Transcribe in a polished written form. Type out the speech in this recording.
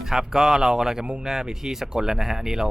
ครับก็เรากำลังจะมุ่งหน้าไปที่สกลแล้วนะฮะอันนี้เรา